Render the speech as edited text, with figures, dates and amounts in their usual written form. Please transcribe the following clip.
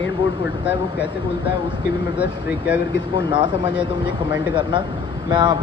Main board खुलता है वो कैसे खुलता है उसकी भी मेरे पास ट्रिक है। अगर किसी को ना समझ आए तो मुझे कमेंट करना, मैं।